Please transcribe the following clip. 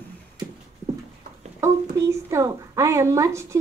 Oh, please don't. I am much too